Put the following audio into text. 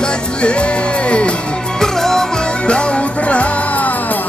Лень, пробыл до утра.